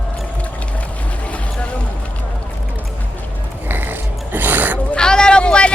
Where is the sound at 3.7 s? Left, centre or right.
Right.